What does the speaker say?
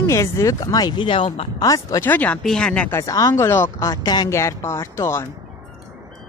Nézzük a mai videóban azt, hogy hogyan pihennek az angolok a tengerparton.